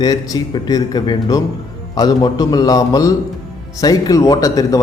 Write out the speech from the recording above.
தேர்ச்சி பெற்றிருக்க வேண்டும். அது மட்டுமில்லாமல் சைக்கிள் ஓட்ட தெரிந்தவர்.